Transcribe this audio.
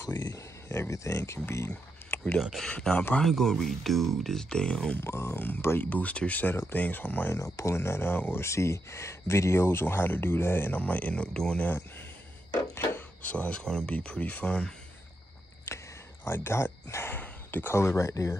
Hopefully everything can be redone. Now I'm probably gonna redo this damn brake booster setup thing, so I might end up pulling that out or see videos on how to do that, and I might end up doing that. So that's gonna be pretty fun. I got the color right there.